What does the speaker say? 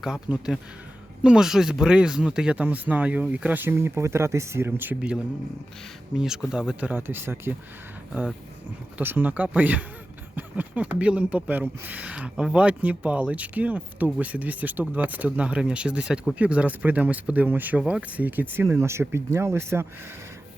Капнути. Ну, може, щось бризнути, я там знаю. І краще мені повитирати сірим чи білим. Мені шкода витирати всякі, то, що накапає, білим папером. Ватні палички в тубусі 200 штук, 21 гривня 60 копійок. Зараз пройдемось, подивимося, що в акції, які ціни, на що піднялися.